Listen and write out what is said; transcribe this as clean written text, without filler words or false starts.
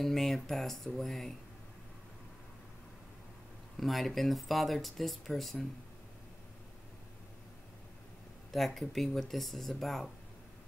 May have passed away. Might have been the father to this person. That could be what this is about.